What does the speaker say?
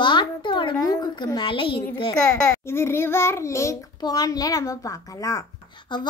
வாத்தோட மூக்குக்கு மேல இருக்கு. இது ரிவர், லேக், பாண்ட்ல நம்ம பார்க்கலாம்.